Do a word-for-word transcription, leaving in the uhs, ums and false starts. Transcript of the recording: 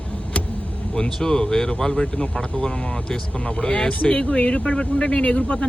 ఉంచు. వెయ్యి రూపాయలు పెట్టి నువ్వు పడక కొన- తీసుకున్నప్పుడు ఏసీ. నీకు వెయ్యి రూపాయలు పెట్టుకుంటే నేను ఎగిరిపోతాను.